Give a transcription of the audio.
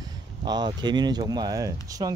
아, 개미는 정말 친환경.